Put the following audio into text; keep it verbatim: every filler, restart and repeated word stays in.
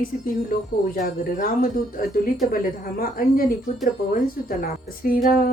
तिहु लोक उजागर. रामदूत अतुलित बलधामा, अंजनी पुत्र पवन सुत नामा. श्रीराम.